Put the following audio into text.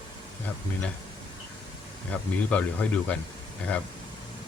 นะครับนี่นะครับมีหรือเปล่าเดี๋ยวค่อยดูกันนะครับ